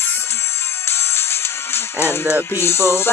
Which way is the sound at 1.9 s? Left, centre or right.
Left.